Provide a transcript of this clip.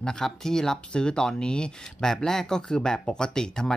นะครับที่รับซื้อตอนนี้แบบแรกก็คือแบบปกติธรรม